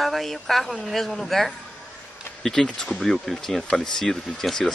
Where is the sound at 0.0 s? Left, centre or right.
Centre.